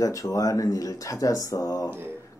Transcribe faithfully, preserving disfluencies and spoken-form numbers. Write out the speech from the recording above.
좋아하는 일을 찾아서 네.